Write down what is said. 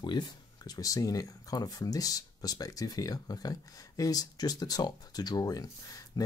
With, because we're seeing it kind of from this perspective here, okay, is just the top to draw in. Now,